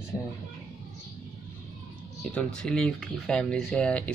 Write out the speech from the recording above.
ये तुलसी लीफ की फैमिली से है।